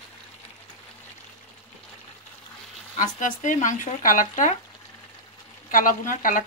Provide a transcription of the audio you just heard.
আস্তে আস্তে মাংসর কালারটা, কালাভুনার কালারটা।